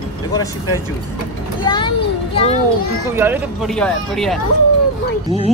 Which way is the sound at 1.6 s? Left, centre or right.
Centre.